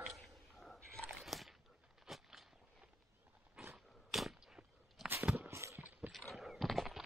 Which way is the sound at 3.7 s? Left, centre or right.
Centre.